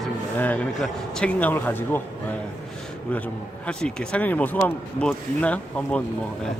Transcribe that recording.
예, 그러니까 책임감을 가지고 예, 우리가 좀 할 수 있게. 상현이 뭐 소감 뭐 있나요? 한번 뭐. 예.